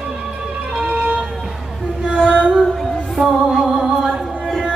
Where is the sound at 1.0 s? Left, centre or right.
Right.